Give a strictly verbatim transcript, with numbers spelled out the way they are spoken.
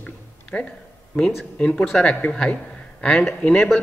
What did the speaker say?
P, right? Means inputs are active high and enable.